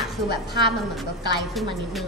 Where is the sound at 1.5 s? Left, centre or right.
Centre.